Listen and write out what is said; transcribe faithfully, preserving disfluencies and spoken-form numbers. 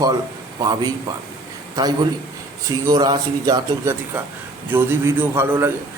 ফল পাবেই পাবে। তাই বলি, সিংহ রাশির জাতক জাতিকা, যদি ভিডিও ভালো লাগে।